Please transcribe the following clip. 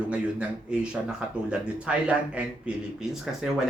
Ngayon ng Asia na katulad ni Thailand and Philippines kasi wala.